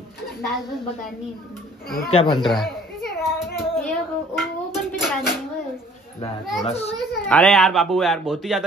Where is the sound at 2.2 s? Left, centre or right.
Centre.